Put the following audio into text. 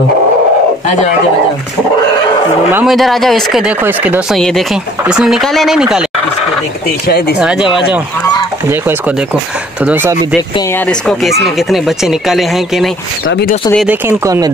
आ जाओ आ जाओ आ जाओ मामू, इधर आ जाओ। इसके देखो, इसके दोस्तों ये देखें, इसने निकाले नहीं निकाले? इसको देखते शायद। आ जाओ आ जाओ, देखो इसको देखो। तो दोस्तों अभी देखते हैं यार इसको कि इसने कितने बच्चे निकाले हैं कि नहीं। तो अभी दोस्तों ये देखें, इनको हमने।